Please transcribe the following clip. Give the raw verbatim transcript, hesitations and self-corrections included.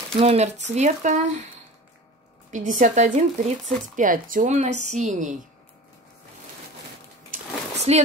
Номер цвета пятьдесят один тридцать пять, темно-синий.